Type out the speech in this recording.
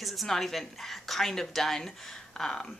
Because it's not even kind of done.